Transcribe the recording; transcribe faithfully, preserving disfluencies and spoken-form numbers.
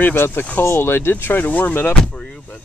About the cold. I did try to warm it up for you, but.